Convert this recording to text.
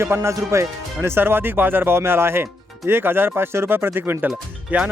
50 रुपये आणि सर्वाधिक बाजारभाव मिळाला आहे 1500 रुपये प्रति क्विंटल.